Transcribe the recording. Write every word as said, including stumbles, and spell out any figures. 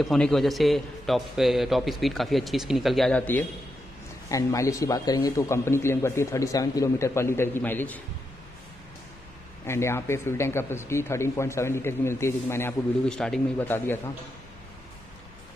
होने की वजह से टॉप पे टॉप स्पीड काफ़ी अच्छी इसकी निकल के आ जाती है। एंड माइलेज की बात करेंगे तो कंपनी क्लेम करती है thirty seven kilometre per litre की माइलेज। एंड यहाँ पे fuel tank capacity thirteen point seven litre की मिलती है, जो कि मैंने आपको वीडियो की स्टार्टिंग में ही बता दिया था।